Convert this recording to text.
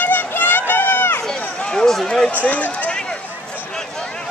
Fourth and 18.